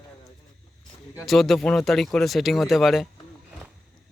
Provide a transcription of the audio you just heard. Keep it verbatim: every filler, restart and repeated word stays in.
চোদ্দো পনেরো তারিখ করে সেটিং হতে পারে।